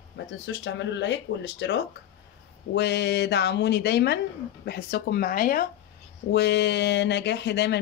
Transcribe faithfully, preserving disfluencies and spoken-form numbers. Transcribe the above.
ما تنسوش تعملوا اللايك والاشتراك ودعموني دايما، بحسكم معايا ونجاحي دايما.